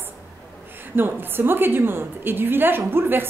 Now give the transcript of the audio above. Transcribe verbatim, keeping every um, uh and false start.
Non, il se moquait du monde et du village en bouleversement.